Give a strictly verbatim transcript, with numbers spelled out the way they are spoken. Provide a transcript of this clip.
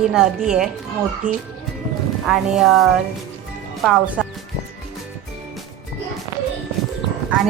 ही नदी आहे मोठी आणि पावसा आणि.